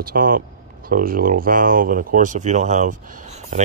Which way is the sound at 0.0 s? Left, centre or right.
Right.